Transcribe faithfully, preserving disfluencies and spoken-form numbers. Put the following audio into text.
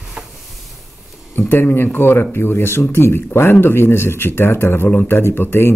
In termini ancora più riassuntivi, quando viene esercitata la volontà di potenza